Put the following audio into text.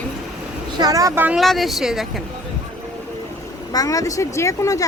সারা বাংলাদেশে দেখেন, বাংলাদেশের যে কোনো।